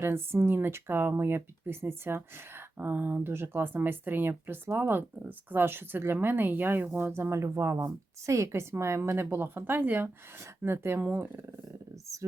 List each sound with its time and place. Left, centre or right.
0.0 s speech: right